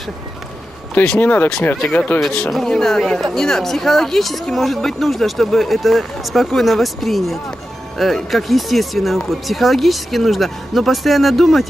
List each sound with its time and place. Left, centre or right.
0.9 s speech: centre
2.5 s speech: centre